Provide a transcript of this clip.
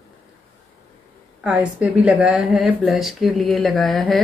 Eyes पे भी लगाया है, ब्लश के लिए लगाया है।